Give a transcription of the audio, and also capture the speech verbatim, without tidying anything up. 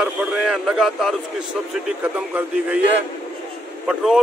बढ़ रहे हैं, लगातार उसकी सब्सिडी खत्म कर दी गई है। पेट्रोल।